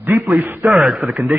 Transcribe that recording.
Deeply stirred for the condition.